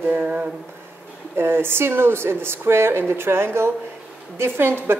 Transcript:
The sinus and the square and the triangle, different.